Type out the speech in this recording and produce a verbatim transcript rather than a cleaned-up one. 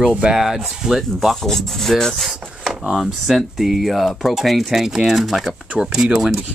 Real bad, split and buckled this, um, sent the uh, propane tank in like a torpedo into